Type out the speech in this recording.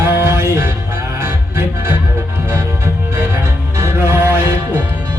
อยปากเล็บจมูกถอยแม่นำรอยปุ่ม